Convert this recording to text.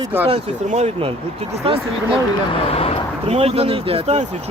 Дистанцію тримай від мене. Ти дистанцію тримай. Біля мене. Нікуди не Тримай від мене йдете. дистанцію.